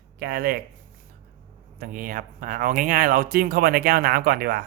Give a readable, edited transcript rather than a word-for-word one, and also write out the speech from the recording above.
แกะเหล็ก ตรงนี้ครับเอาง่ายๆ เราจิ้มเข้าไปในแก้วน้ำก่อนดีกว่า